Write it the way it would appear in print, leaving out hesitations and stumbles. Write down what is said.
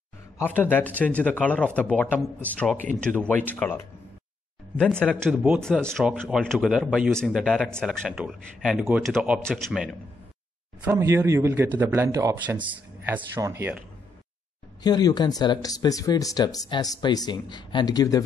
After that, change the color of the bottom stroke into the white color. Then select both the strokes all together by using the direct selection tool and go to the object menu. From here you will get the blend options as shown here. Here you can select specified steps as spacing and give the